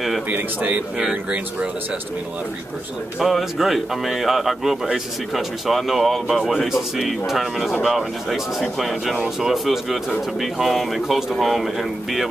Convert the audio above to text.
Beating State here in Greensboro, this has to mean a lot for you personally. It's great. I mean, I grew up in ACC country, so I know all about what ACC tournament is about and just ACC play in general. So it feels good to be home and close to home and be able